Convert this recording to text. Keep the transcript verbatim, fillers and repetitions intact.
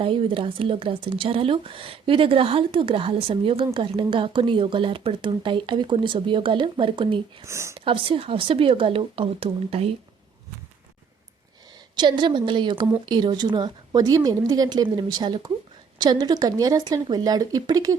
వివిధ రాశుల్లో గ్రహ సంచారాలు, వివిధ గ్రహాలతో గ్రహాల సంయోగం కారణంగా కొన్ని యోగాలు ఏర్పడుతుంటాయి. అవి కొన్ని శుభయోగాలు, మరికొన్ని అప్స అశుభయోగాలు అవుతూ ఉంటాయి. చంద్రమంగళ యోగము ఈ రోజున ఉదయం ఎనిమిది గంటల ఎనిమిది నిమిషాలకు చంద్రుడు కన్యారాశిలోనికి వెళ్ళాడు. ఇప్పటికే.